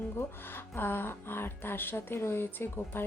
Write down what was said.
আর তার সাথে রয়েছে গোপাল।